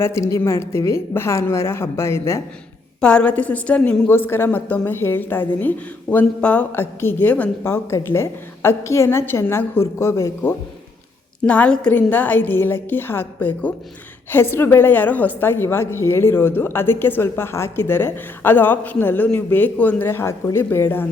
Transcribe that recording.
ತಿಂಡಿ ಮಾಡ್ತೀವಿ. ಭಾನುವಾರ ಹಬ್ಬ ಇದೆ. ಪಾರ್ವತಿ ಸಿಸ್ಟರ್, ನಿಮಗೋಸ್ಕರ ಮತ್ತೊಮ್ಮೆ ಹೇಳ್ತಾ ಇದ್ದೀನಿ. ಒಂದು ಪಾವ್ ಅಕ್ಕಿಗೆ ಒಂದು ಪಾವ್ ಕಡಲೆ. ಅಕ್ಕಿಯನ್ನು ಚೆನ್ನಾಗಿ ಹುರ್ಕೋಬೇಕು. 4ರಿಂದ 5 ಏಲಕ್ಕಿ ಹಾಕಬೇಕು. ಹೆಸರು ಬೇಳೆ ಯಾರೋ ಹೊಸದಾಗಿ ಇವಾಗ ಹೇಳಿರೋದು, ಅದಕ್ಕೆ ಸ್ವಲ್ಪ ಹಾಕಿದ್ದಾರೆ. ಅದು ಆಪ್ಷನಲ್ಲು, ನೀವು ಬೇಕು ಅಂದರೆ ಹಾಕ್ಕೊಳ್ಳಿ, ಬೇಡ.